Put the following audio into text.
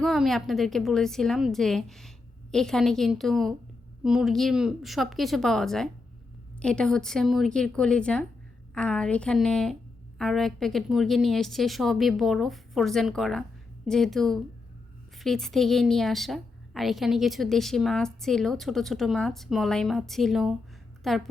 আমি আপনাদেরকে বলেছিলাম যে এখানে কিন্তু মুরগির সব কিছু পাওয়া যায়। এটা হচ্ছে মুরগির কলিজা। আর এখানে আরও এক প্যাকেট মুরগি নিয়ে এসছে, সবই বরফ ফ্রোজেন করা, যেহেতু ফ্রিজ থেকেই নিয়ে আসা। আর এখানে কিছু দেশি মাছ ছিল, ছোট ছোট মাছ, মলাই মাছ ছিল। তারপর।